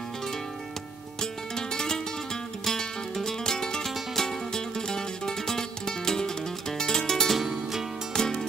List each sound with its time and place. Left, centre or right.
1.2 s music: centre
7.3 s music: centre
8.1 s music: centre